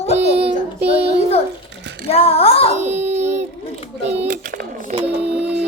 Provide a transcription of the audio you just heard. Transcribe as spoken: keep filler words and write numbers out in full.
삥, 너 여기서 야! 삐, 삐, 삐.